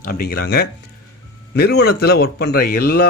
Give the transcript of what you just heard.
அப்படிங்கிறாங்க. நிறுவனத்தில் ஒர்க் பண்ணுற எல்லா